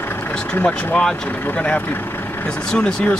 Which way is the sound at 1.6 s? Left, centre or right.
Left.